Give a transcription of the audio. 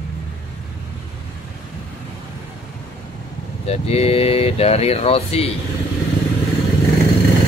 Jadi dari Rossi.